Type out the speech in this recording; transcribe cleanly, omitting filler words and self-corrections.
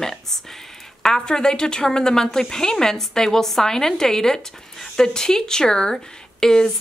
After they determine the monthly payments, they will sign and date it. The teacher is